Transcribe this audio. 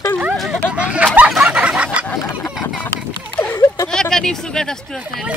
רק אני מסוגלת השטויות האלה.